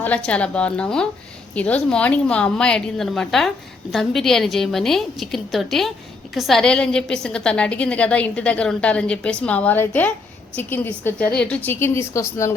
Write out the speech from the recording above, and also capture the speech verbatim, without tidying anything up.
చాలా చాలా బాగున్నాము. ఈరోజు మార్నింగ్ మా అమ్మాయి అడిగిందనమాట, దమ్ బిర్యానీ చేయమని చికెన్ తోటి. ఇక సరేలేని చెప్పేసి, ఇంకా తను అడిగింది కదా, ఇంటి దగ్గర ఉంటారని చెప్పేసి మా వారైతే చికెన్ తీసుకొచ్చారు. ఎటు చికెన్ తీసుకొస్తున్నాను.